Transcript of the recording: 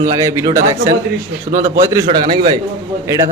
লাগাই ভিডিওটা দেখছেন, শুধুমাত্র 3500 টাকা নাকি ভাই? এটা।